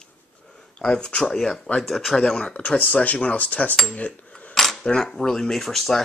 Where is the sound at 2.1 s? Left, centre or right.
Centre.